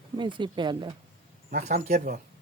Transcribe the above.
มี48เด้อ มัก37บ่